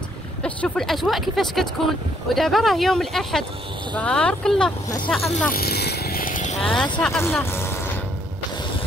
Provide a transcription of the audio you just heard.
باش تشوفوا الأجواء كيفاش كتكون. ودابا راه يوم الأحد، تبارك الله ما شاء الله ما شاء الله.